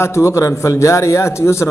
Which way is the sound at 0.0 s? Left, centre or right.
Left.